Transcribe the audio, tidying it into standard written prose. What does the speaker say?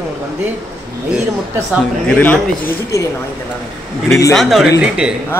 உங்களுக்கு வந்து வயிறு முட்டை சாப்பிட்ற non veg vegetarian வாங்கி தரலாம். இன்னைக்கு சாந்தாவோட ட்ரீட்டு.